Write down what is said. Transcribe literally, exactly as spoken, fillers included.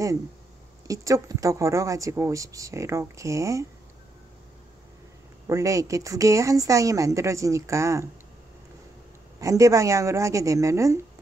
이쪽부터 걸어 가지고 오십시오. 이렇게 원래 이렇게 두 개의 한 쌍이 만들어지니까 반대 방향으로 하게 되면은.